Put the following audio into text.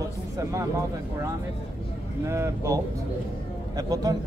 Botuese më e madhe e Kuranit në botë. E boton.